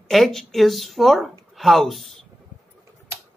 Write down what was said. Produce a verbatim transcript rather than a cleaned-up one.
H is for house.